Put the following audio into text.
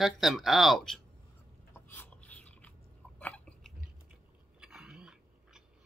Check them out.